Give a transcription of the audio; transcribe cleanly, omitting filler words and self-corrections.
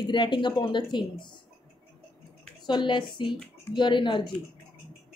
Regretting upon the things. So let's see your energy.